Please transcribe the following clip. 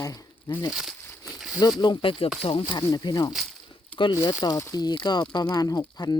นั่นแหละ ลดลงไปเกือบ2,000นะพี่น้อง ก็เหลือต่อปีก็ประมาณ6,000